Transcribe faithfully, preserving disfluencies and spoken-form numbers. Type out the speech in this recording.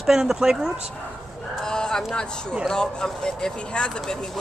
Been in the playgroups? Uh, I'm not sure, Yeah. but I'll, um, if he hasn't been, he will.